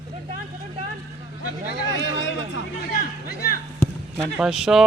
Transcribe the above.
Nampai shot.